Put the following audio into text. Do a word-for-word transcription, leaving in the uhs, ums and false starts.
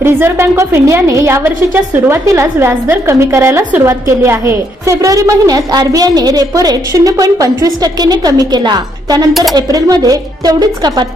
Reserve bank of इंडियाने यावर्षीच्या सुरुवातीलाच व्याजदर कमी करायला सुरुवात केली आहे. फेब्रुवारी महिन्यात आरबीआयने रेपो रेट शून्य पॉईंट पंचवीस टक्केने कमी केला. त्यानंतर एप्रिलमध्ये तेवढीच कपात.